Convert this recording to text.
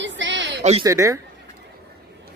Oh, you said there?